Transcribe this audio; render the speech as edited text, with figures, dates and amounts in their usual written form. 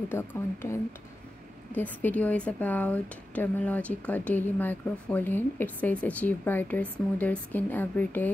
The content. This video is about Dermalogica Daily Microfoliant. It says achieve brighter, smoother skin every day.